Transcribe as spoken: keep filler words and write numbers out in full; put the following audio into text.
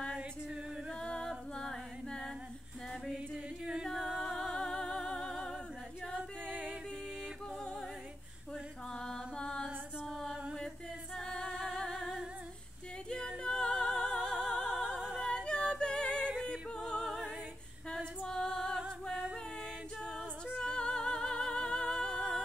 To the blind man, Mary, did you know that your baby boy would calm a storm with his hands? Did you know that your baby boy has walked where angels trod?